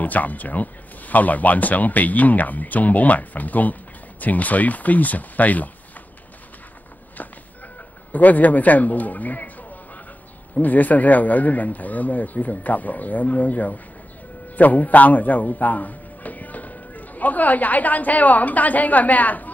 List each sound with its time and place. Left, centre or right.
0.0 s speech: left
8.1 s a man's voice: left